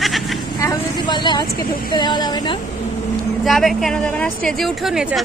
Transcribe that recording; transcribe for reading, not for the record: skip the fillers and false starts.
এখন যদি বললে আজকে ঢুকতে দেওয়া যাবে না, যাবে কেন যাবে না, স্টেজে উঠেও নেচে।